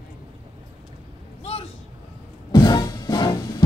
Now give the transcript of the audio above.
Marş!